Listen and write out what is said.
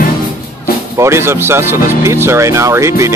Bodie's obsessed with his pizza right now, or he'd be